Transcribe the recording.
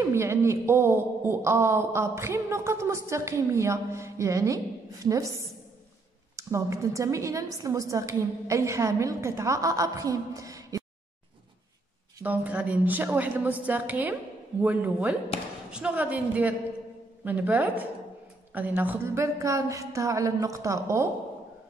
يعني O و A و A prime نقط مستقيمية، يعني في نفس، donc تنتمي إلى نفس المستقيم، أي حامل القطعة A A prime. Donc غادي ننشأ واحد المستقيم هو الأول. شنو غادي ندير من بعد؟ غادي ناخذ البركة نحطها على النقطة O.